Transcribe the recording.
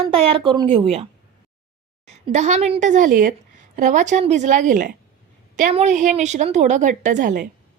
तयार करून घेऊया. 10 मिनिटं झाली आहेत, रवा छान भिजला गेलाय, त्यामुळे हे मिश्रण थोडं घट्ट झालंय.